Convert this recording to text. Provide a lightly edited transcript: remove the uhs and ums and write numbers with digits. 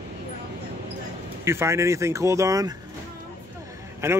You find anything cool, Dawn? I know.